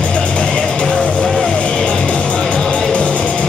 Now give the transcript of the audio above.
Just say it go away. I got my eyes on the